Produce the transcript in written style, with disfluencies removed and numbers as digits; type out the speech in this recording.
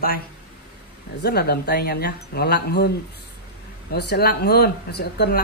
Tay rất là đầm tay anh em nhé. Nó nặng hơn, nó sẽ nặng hơn, nó sẽ cân nặng.